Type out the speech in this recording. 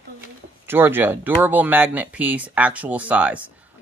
Georgia, durable magnet piece, actual size.